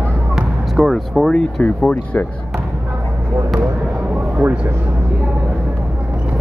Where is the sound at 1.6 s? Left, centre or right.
Left.